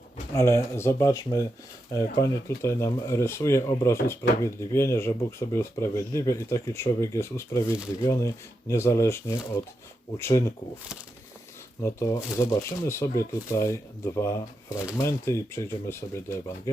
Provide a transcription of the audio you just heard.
Ale zobaczmy, pani tutaj nam rysuje obraz usprawiedliwienia, że Bóg sobie usprawiedliwia i taki człowiek jest usprawiedliwiony niezależnie od uczynków. No to zobaczymy sobie tutaj dwa fragmenty i przejdziemy sobie do Ewangelii.